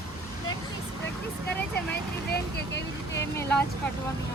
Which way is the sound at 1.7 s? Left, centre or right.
Left.